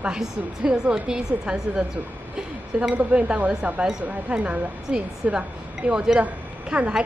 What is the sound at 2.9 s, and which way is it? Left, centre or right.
A woman's voice, right.